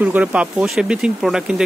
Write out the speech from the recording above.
শুরু করে পাপোশ, এভরিথিং প্রোডাক্ট কিন্তু।